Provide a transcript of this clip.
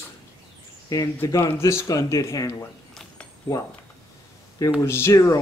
And this gun did handle it well. There were zero